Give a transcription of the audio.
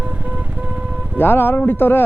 ಯಾರು ಹಾರನ್ ಹೊಡಿತವ್ರೆ?